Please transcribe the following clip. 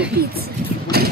Пиццы.